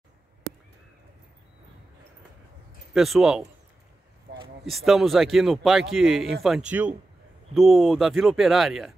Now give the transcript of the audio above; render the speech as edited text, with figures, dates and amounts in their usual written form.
Pessoal, estamos aqui no Parque Infantil da Vila Operária.